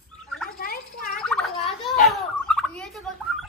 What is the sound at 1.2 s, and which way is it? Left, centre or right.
Gargling, centre.